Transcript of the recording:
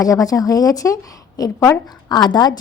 ভাজা ভাজা হয়ে গেছে। এরপর আদা,